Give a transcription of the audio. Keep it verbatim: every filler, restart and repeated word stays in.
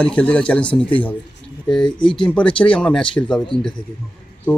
খেলতে গেলে চ্যালেঞ্জ তো নিতেই হবে। এই টেম্পারেচারেই আমরা ম্যাচ খেলতে হবে তিনটে থেকে। তো।